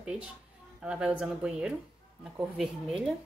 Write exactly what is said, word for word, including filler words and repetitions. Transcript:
Tapete. Ela vai usar no banheiro, na cor vermelha.